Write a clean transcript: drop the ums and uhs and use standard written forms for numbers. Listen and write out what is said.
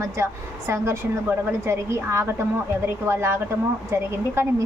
మధ్య సంఘర్షణలు, గొడవలు జరిగి ఆగటమో, ఎవరికి వాళ్ళు ఆగటమో జరిగింది. కానీ.